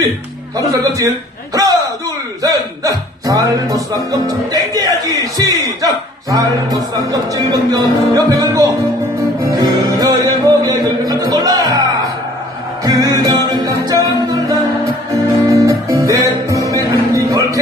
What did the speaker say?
살모사 껍질. 하나, 둘, 셋, 넷. 살모사 껍질 땡겨야지. 시작. 살모사 껍질 벗겨 옆에 걸고 그녀의 목에 걸고 깜짝 놀라. 그녀는 깜짝 놀라. 내 품에 안기. 옳게.